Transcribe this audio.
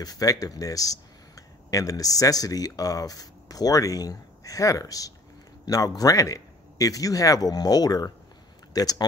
Effectiveness and the necessity of porting headers. Now, granted, if you have a motor that's